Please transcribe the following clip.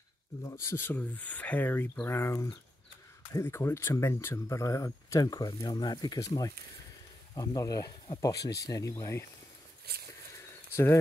Lots of sort of hairy brown, I think they call it tomentum, but I don't quote me on that because I'm not a botanist in any way. So there